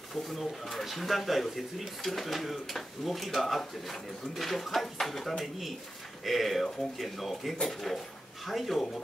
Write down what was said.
被告の新団体を設立するという動きがあってですね、分裂を回避するために、本件の原告を排除を求